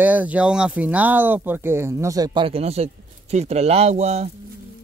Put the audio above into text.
Es ya un afinado porque no sé, para que no se filtre el agua.